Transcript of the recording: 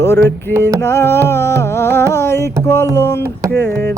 তোর কি নাই কলঙ্কের।